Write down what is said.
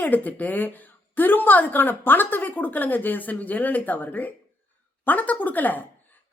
எடுத்துட்டு திரும்ப அதுக்கான பணத்தவே கொடுக்கலங்க. செல்வி ஜெயலலிதா அவர்கள் பணத்தை கொடுக்கல.